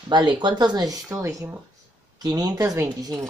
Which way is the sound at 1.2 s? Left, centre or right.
Right.